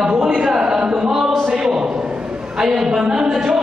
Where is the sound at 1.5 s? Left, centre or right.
Centre.